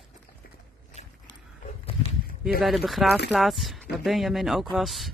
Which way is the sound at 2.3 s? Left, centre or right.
Left.